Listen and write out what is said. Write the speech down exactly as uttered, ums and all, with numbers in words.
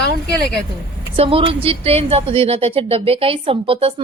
Count केलंय काय तू? समोरून जी ट्रेन जात होती ना, त्याचे डबे काही संपतच.